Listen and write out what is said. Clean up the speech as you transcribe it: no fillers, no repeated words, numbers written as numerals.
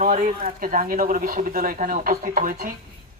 জানুয়ারির আজকে জাহাঙ্গীরনগর বিশ্ববিদ্যালয় এখানে উপস্থিত হয়েছি।